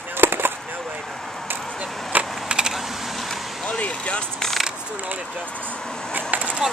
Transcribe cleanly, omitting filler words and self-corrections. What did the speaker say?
No way, no way, no. Definitely. But Ollie of Justice. Let's do an Ollie of Justice. Come on.